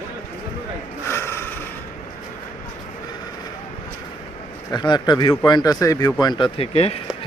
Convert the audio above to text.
এখন একটা view point আছে, এই ভিউ পয়েন্টটা থেকে